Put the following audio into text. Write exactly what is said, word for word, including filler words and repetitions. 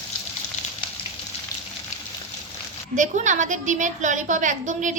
দেখুন, আমাদের ডিমের ললিপপ একদম রেডি।